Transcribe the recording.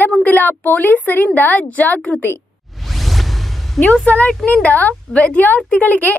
ನೆಲಮಂಗಲ ಪೊಲೀಸರಿಂದ ಜಾಗೃತಿ. ನ್ಯೂಸ್ ಅಲರ್ಟ್ನಿಂದ ವಿದ್ಯಾರ್ಥಿಗಳಿಗೆ.